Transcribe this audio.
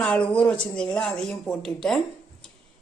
4 ஊற வச்சுருந்தீங்களா அதையும் போட்டுட்டேன்.